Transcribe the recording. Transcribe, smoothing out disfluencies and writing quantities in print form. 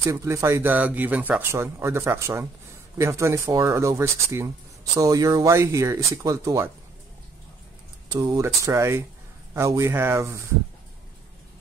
Simplify the given fraction or the fraction. We have 24 all over 16. So your y here is equal to what? To, let's try, we have